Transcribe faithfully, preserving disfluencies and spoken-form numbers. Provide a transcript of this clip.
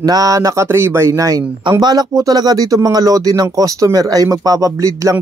Na naka three by nine. Ang balak po talaga dito mga lodi ng customer ay magpapableed lang.